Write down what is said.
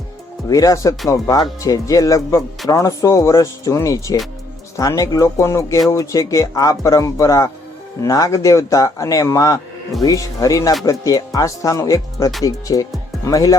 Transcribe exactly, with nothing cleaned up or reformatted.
વિરાસતનો ભાગ છે, જે લગભગ ત્રણસો વર્ષ જૂની છે. સ્થાનિક લોકોનું કહેવું છે કે આ પરંપરા નાગદેવતા અને મા વિષહરીના પ્રત્યે આસ્થાનું એક પ્રતીક છે. મહિલા.